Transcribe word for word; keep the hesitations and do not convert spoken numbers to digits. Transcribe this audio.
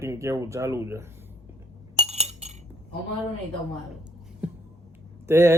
કેવું ચાલુ છે? અમારું નહીં, તમારું. તે.